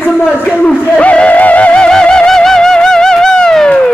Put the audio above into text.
Some noise, get loose.